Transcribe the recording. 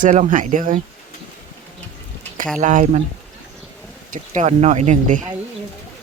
เสือร้องไห้เด้อเฮ้ย ขาลายมัน จักตอนหน่อยหนึ่งเด้